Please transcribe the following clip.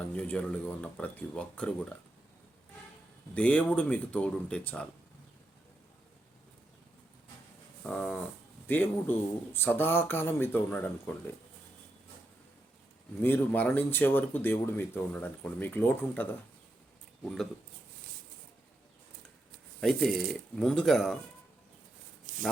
అన్యజనులుగా ఉన్న ప్రతి ఒక్కరు కూడా దేవుడు మీకు తోడుంటే చాలు. దేవుడు సదాకాలం మీతో ఉన్నాడు అనుకోండి, మీరు మరణించే వరకు దేవుడు మీతో ఉన్నాడు అనుకోండి, మీకు లోటు ఉంటుందా? ఉండదు. అయితే ముందుగా